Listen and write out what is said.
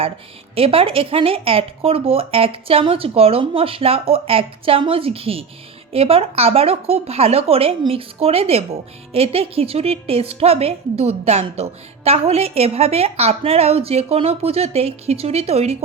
এবার এখানে অ্যাড করব 1 চামচ গরম মশলা ও 1 চামচ ঘি। এবার আবারও খুব ভালো করে মিক্স করে দেব। এতে খিচুড়ির টেস্ট হবে দুর্দান্ত। তাহলে এভাবে আপনারাও যে কোনো পুজোতে খিচুড়ি তৈরি।